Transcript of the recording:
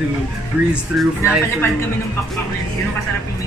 Breeze through, fly through. Pinapalipad kami ng pakpak na yun. Ganun kasarap yung.